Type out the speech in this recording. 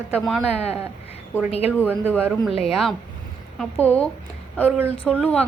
வருத்தமான ஒரு நிகழ்வு வந்து வரும் இல்லையா? அப்போது அவர்கள் சொல்லுவாங்க.